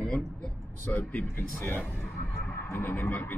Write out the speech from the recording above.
One, so people can see it, and then they might be.